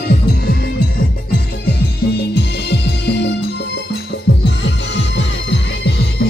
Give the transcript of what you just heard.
स्वागत करते हैं।